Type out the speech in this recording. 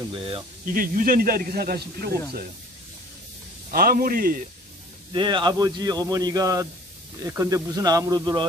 거예요. 이게 유전이다 이렇게 생각하실 필요가 없어요. 아무리 내 아버지 어머니가 예컨대 무슨 암으로.